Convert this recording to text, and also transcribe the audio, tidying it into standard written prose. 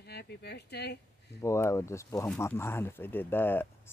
Happy birthday. Boy, that would just blow my mind if they did that.